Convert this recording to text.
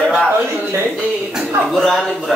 Liburan, liburan.